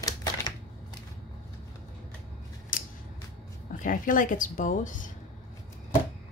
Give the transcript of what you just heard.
Okay, I feel like it's both.